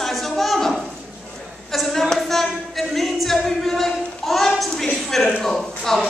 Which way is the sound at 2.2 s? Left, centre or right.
Centre.